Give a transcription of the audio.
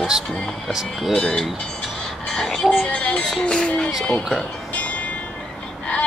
Spoon. That's good already. Oh crap.